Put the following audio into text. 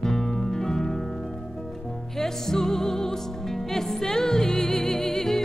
Jesús es el